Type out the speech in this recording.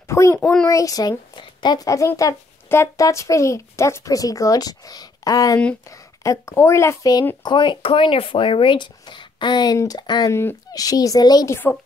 0.1 rating. I think that's pretty good. Orla Finn, corner forward, and she's a lady.